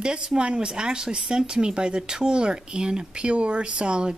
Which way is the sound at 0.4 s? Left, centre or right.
Right.